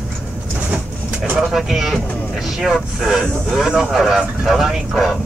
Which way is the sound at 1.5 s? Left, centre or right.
Centre.